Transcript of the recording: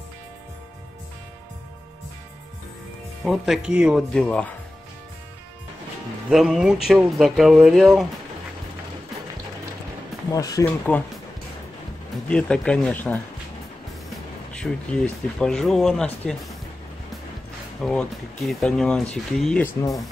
Вот такие вот дела. Домучил, доковырял машинку. Где-то, конечно, чуть есть и пожеванности. Вот какие-то нюансики есть, но